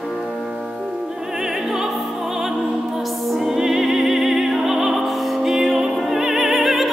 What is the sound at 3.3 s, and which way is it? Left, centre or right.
Opera, centre.